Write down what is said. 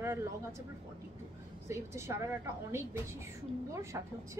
Long আছে আপনার 42। So এই হচ্ছে সারারাটা, অনেক বেশি সুন্দর, সাথে হচ্ছে।